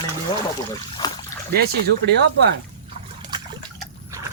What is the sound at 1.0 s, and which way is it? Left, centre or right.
Splash, centre.